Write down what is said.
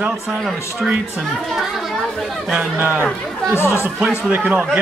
Outside on the streets, and this is just a place where they could all